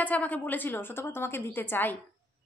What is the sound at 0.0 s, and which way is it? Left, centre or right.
A woman's voice, left.